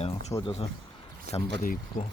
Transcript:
추워져서 잠바도 입고.